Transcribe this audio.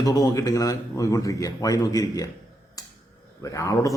നോക്കിയിട്ട് ഇങ്ങനെ നോക്കിക്കൊണ്ടിരിക്കുക, വായി നോക്കിയിരിക്കുക. ഒരാളോട്.